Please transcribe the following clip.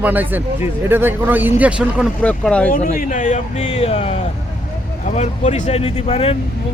বানাইছেন, এটা থেকে কোনো ইনজেকশন কোনো প্রয়োগ করা হয়েছে না? কোনোই নাই। আপনি আমার পরিচয় নিতে পারেন।